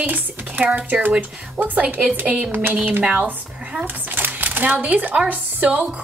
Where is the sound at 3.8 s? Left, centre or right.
Right.